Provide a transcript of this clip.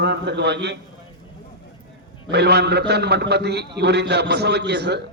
ಸ್ಮರಣಾರ್ಥಕವಾಗಿ ಪೈಲ್ವಾನ್ ರತನ್ ಮಠಪತಿ ಇವರಿಂದ ಬಸವ.